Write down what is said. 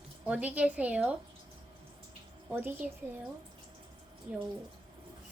어디 계세요? 어디 계세요? 여우.